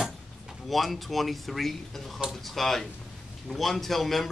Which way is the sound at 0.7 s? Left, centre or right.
Centre.